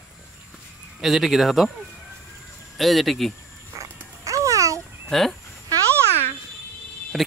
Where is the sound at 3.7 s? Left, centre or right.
Right.